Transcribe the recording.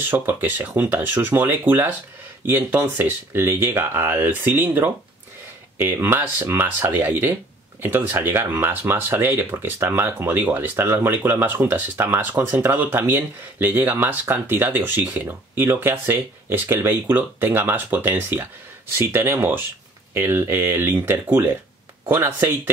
Porque se juntan sus moléculas y entonces le llega al cilindro más masa de aire. Entonces, al llegar más masa de aire, porque está más, como digo, al estar las moléculas más juntas, está más concentrado, también le llega más cantidad de oxígeno. Y lo que hace es que el vehículo tenga más potencia. Si tenemos el intercooler con aceite,